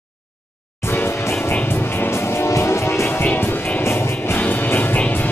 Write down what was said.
(no speech)